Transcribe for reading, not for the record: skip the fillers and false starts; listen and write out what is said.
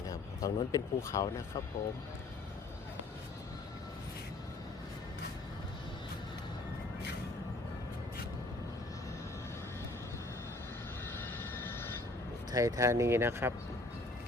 ครับฝั่งนู้นเป็นภูเขานะครับผม อุทัยธานีนะครับ